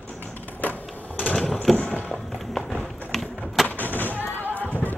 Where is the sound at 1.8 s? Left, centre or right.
Left.